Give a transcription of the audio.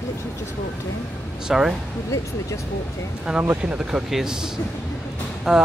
Literally just walked in. Sorry? We've literally just walked in. And I'm looking at the cookies.